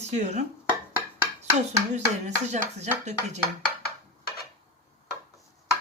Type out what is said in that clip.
Kesiyorum. Sosunu üzerine sıcak sıcak dökeceğim.